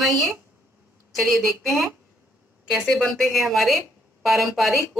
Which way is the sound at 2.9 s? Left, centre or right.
Centre.